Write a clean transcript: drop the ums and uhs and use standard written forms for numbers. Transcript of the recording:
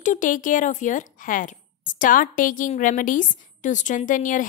To take care of your hair. Start taking remedies to strengthen your